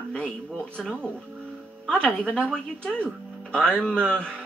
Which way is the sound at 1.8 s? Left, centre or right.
Centre.